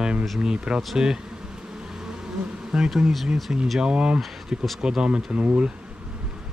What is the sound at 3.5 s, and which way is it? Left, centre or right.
Speech, right.